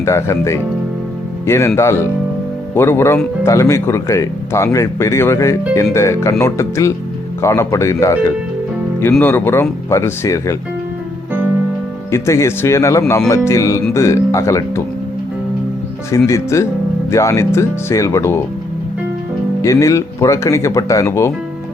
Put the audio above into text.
அகந்தை. ஏனென்றால் ஒருபுறம் தலைமை குருக்கள் தாங்கள் பெரியவர்கள் என்ற கண்ணோட்டத்தில் காணப்படுகின்றார்கள், இன்னொரு புறம் பரிசேயர்கள். இத்தகைய சுயநலம் நம் மத்தியிலிருந்து அகலட்டும். சிந்தித்து தியானித்து செயல்படுவோம். எனில் புறக்கணிக்கப்பட்ட அனுபவம்.